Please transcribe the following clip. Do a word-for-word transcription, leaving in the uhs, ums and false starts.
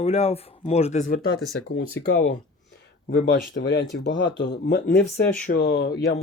Можете звертатися, кому цікаво. Ви бачите, варіантів багато. М- Не все, що я